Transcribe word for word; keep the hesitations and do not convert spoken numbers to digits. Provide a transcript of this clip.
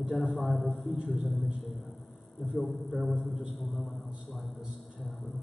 Identifiable features in image data. And if you'll bear with me just one moment, I'll slide this tab over.